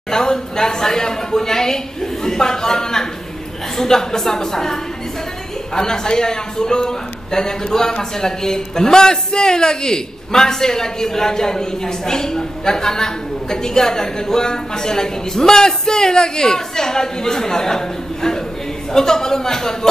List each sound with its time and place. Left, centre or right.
0.1 s a man's voice: left
5.8 s a man's voice: left